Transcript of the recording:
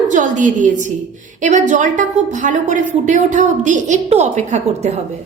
জল দিয়ে দিয়েছি। এবার জলটা খুব ভালো করে ফুটে ওঠা অবধি একটু অপেক্ষা করতে হবে।